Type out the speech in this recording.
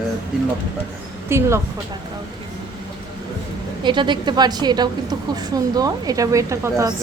3 লক্ষ টাকা। 3 লক্ষ টাকা, ওকে। এটা দেখতে পাচ্ছি, এটাও কিন্তু খুব সুন্দর। এটা ওয়েটটা কত আছে?